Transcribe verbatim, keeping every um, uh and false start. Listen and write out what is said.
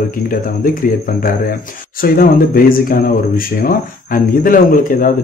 ஒரு கிங்டத்தை வந்து கிரியேட் பண்ணுறாரு. ஸோ இதான் வந்து பேசிக்கான ஒரு விஷயம். அண்ட் இதில் உங்களுக்கு ஏதாவது